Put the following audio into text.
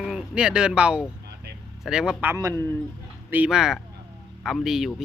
เนี่ยเดินเบา มาเต็ม แสดงว่าปั๊มมันดีมากอะปั๊มดีอยู่พี่